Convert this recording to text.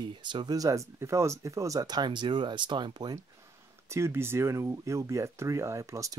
So if it was at time 0 at starting point, t would be 0 and it would be at 3i plus 2.